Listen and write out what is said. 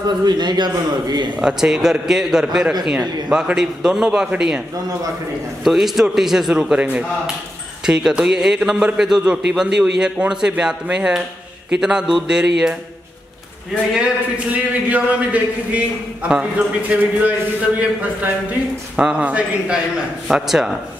महीने क्या बनोगी। अच्छा, ये घर पे रखी हैं बाखड़ी, दोनों बाखड़ी हैं? दोनों बाखड़ी हैं। तो इस जोटी से शुरू करेंगे। हाँ। ठीक है, तो ये एक नंबर पे जो जोटी बंधी हुई है कौन से ब्यात में है, कितना दूध दे रही है? ये पिछली वीडियो में भी देखी थी, हाँ। जो पीछे वीडियो आई थी तब ये फर्स्ट टाइम थी। हाँ। सेकंड टाइम है। अच्छा।